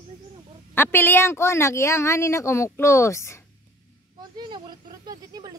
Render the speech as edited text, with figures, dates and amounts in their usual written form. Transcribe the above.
Apilihan ko anak, iyang ani na ko mo close.